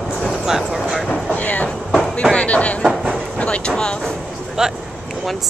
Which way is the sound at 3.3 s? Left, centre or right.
Left.